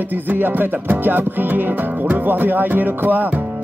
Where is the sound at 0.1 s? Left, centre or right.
Right.